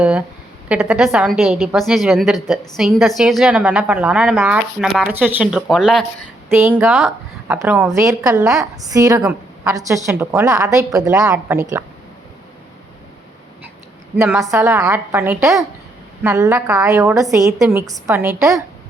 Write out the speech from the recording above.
கிட்டத்தட்ட 70-80% வெந்துருது. ஸோ இந்த ஸ்டேஜில் நம்ம என்ன பண்ணலாம்னா, நம்ம அரைச்சி வச்சுட்டுருக்கோம்ல தேங்காய், அப்புறம் வேர்க்கடலை, சீரகம் அரைச்சி வச்சுட்டுருக்கோம்ல, அதை இப்போ இதில் ஆட் பண்ணிக்கலாம். இந்த மசாலா ஆட் பண்ணிவிட்டு நல்லா காயோடு சேர்த்து மிக்ஸ் பண்ணிவிட்டு.